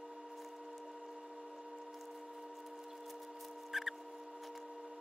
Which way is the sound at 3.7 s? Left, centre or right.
Centre.